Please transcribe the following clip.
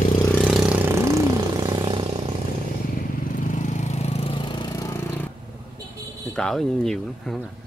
Cỡ nhiều lắm.